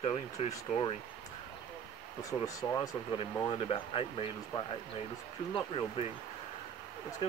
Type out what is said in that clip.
Going two-story. The sort of size I've got in mind, about 8 metres by 8 metres, which is not real big. It's going